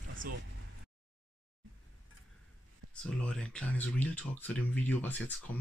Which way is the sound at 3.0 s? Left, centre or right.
Centre.